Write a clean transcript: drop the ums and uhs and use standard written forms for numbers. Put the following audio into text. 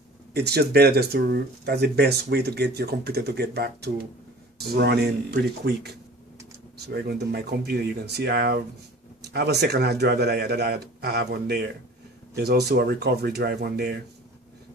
It's just better just to, that's the best way to get your computer to get back to running pretty quick. So I go into my computer, you can see I have a second hard drive that I have on there. There's also a recovery drive on there.